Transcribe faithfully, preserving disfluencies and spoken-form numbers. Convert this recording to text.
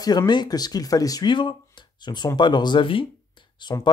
Affirmer que ce qu'il fallait suivre, ce ne sont pas leurs avis, ce ne sont pas